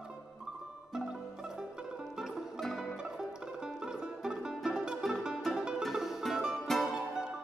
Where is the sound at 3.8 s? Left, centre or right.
Centre.